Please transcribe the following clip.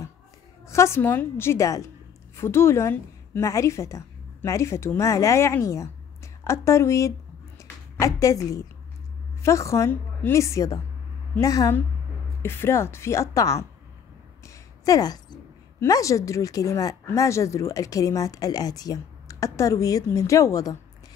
خصم جدال، فضول معرفة ما لا يعنينا، الترويض التذليل، فخ مصيدة، نهم إفراط في الطعام. 3. ما جذر الكلمات الآتية؟ الترويض من روضة.